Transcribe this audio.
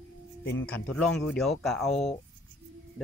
เป็นขั้นทดลองอยู่ เดี๋ยวก็เอา